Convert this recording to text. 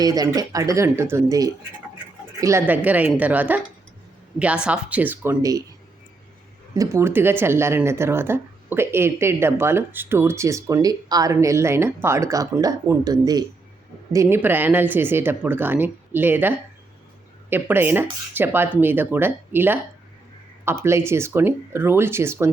లేదంటే అడుగంటుతుంది. ఇలా దగ్గర అయిన తర్వాత గ్యాస్ ఆఫ్ చేసుకోండి. ఇది పూర్తిగా చల్లారిన తర్వాత ఒక ఎయిర్ టైట్ డబ్బాలో స్టోర్ చేసుకోండి. 6 నెలలైనా పాడు కాకుండా ఉంటుంది. దీన్ని ప్రయాణాలు చేసేటప్పుడు కానీ లేదా ఎప్పుడైనా చపాతి మీద కూడా ఇలా అప్లై చేసుకొని రోల్ చేసుకొని.